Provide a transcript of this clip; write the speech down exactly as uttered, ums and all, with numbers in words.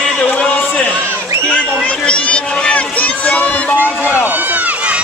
Wilson, Campbell, McPherson County, Anderson, Silver, and Boswell.